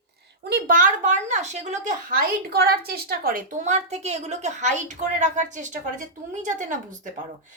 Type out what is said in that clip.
উনি বারবার না সেগুলোকে হাইড করার চেষ্টা করে, তোমার থেকে এগুলোকে হাইড করে রাখার চেষ্টা করে যে তুমি যাতে না বুঝতে পারো।